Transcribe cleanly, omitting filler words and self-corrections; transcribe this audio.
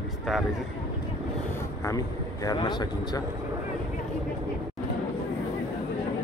बिस्तारै चाहिँ हामी हेर्न सकिन्छ।